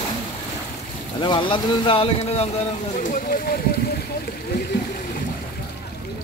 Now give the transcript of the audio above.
അല്ല, വള്ളത്തിൽ ആളിങ്ങനെ സംസാരം.